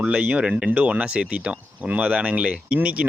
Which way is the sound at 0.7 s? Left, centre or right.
Right.